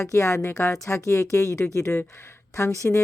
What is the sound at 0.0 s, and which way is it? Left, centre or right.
A woman's voice, left.